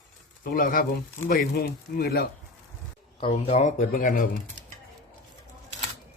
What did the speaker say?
ตกแล้วครับผมมันบ่เห็นหุงมันมืดแล้ว ครับผมเดี๋ยวมาเปิดเบิ่งกันครับผม